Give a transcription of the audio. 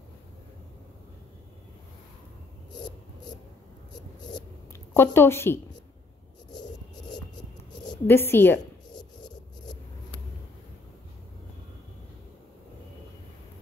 Kotoshi, this year.